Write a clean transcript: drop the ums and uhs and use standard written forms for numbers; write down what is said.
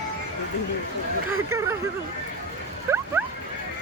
काय करायचं?